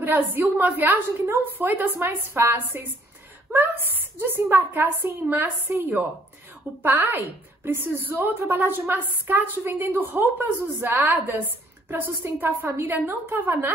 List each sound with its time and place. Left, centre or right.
0.0 s a woman's voice: right
6.8 s a woman's voice: right